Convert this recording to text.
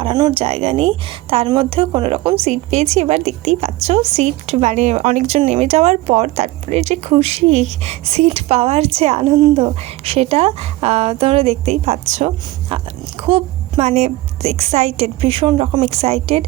দাঁড়ানোর জায়গা নেই, তার মধ্যেও কোনো রকম সিট পেয়েছি। এবার দেখতেই পাচ্ছ সিট, মানে অনেকজন নেমে যাওয়ার পর তারপরে যে খুশি, সিট পাওয়ার যে আনন্দ, সেটা তোমরা দেখতেই পাচ্ছ। খুব মানে এক্সাইটেড, ভীষণ রকম এক্সাইটেড।